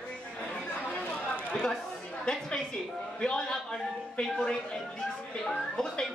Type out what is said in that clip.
Because, let's face it, we all have our favorite and least most favorite.